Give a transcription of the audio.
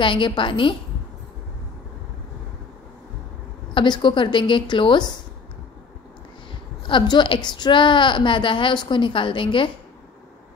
लगाएंगे पानी। अब इसको कर देंगे क्लोज। अब जो एक्स्ट्रा मैदा है उसको निकाल देंगे।